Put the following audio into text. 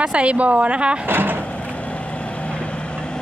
ใส่บ่อนะคะ